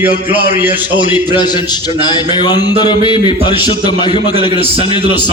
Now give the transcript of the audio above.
Your glorious holy presence tonight. మేమందరమే మీ పరిశుద్ధ మహిమ కలిగిన సన్నిధిలో.